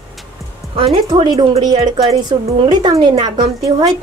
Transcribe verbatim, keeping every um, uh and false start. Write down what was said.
અને થોડી ડુંગળી એડ કરીશું. ડુંગળી તમને ના ગમતી હોય.